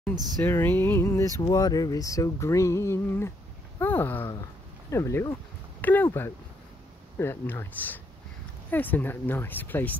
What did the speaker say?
Serene, this water is so green. Ah, another little canal boat. Isn't that nice? Isn't that nice place?